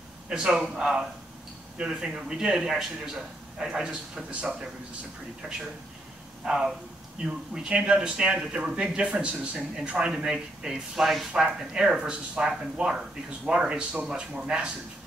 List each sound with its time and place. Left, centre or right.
0.3 s a man's voice: centre